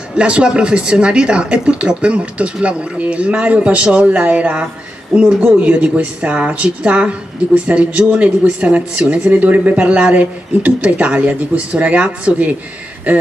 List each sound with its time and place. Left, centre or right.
0.1 s speech: centre